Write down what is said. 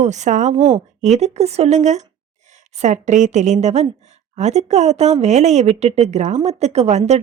சாவோ எதுக்கு சொல்லுங்க? சற்றே தெளிந்தவன், அதுக்காகத்தான் வேலையை விட்டுட்டு கிராமத்துக்கு.